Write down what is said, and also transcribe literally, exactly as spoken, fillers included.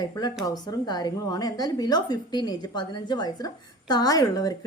ടൈപ്പുള്ള ട്രൗസറും കാര്യങ്ങളുമാണ്. എന്തായാലും below fifteen age, പതിനഞ്ച് വയസ്സിന് താഴെയുള്ളവർക്ക്.